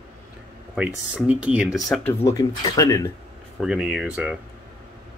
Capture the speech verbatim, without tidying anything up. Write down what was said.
Quite sneaky and deceptive looking, cunning, if we're gonna use a